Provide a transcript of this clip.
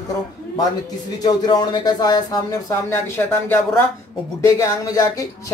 करो। बाद में तीसरी चौथी राउंड में कैसा आया सामने, और सामने आके शैतान क्या बोल रहा, वो बुड्ढे के आंग में जाके।